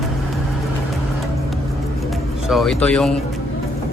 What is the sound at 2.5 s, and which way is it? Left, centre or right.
Speech, centre.